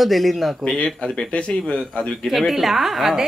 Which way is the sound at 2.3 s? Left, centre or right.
Centre.